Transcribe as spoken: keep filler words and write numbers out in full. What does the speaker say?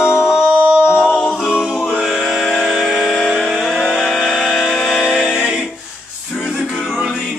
All the way through the good Orleans.